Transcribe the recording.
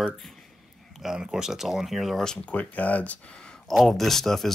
And of course, that's all in here. There are some quick guides. All of this stuff is